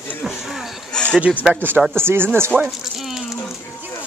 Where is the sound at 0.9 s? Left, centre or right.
Centre.